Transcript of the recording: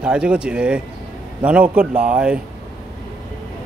台这个一个，然后过来。